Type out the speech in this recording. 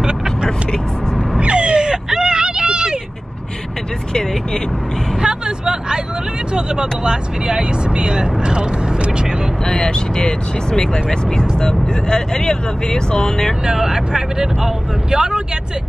Her face. I'm just kidding. Health as well. I literally told you about the last video. I used to be a health food channel. Oh yeah, she did. She used to make like recipes and stuff. Is any of the videos still on there? No, I privated all of them. Y'all don't get to.